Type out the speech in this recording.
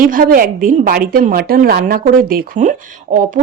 এইভাবে একদিন বাড়িতে মাটন রান্না করে দেখুন।